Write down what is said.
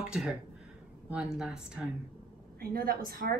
To her one last time. I know that was hard.